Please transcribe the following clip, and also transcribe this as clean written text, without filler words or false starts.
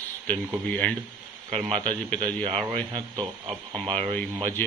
दिन को भी एंड। कल माताजी पिताजी आ रहे हैं, तो अब हमारे मजे।